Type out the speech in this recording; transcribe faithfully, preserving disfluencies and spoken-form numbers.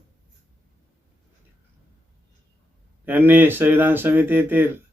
त्यांनी संविधान समितीतील.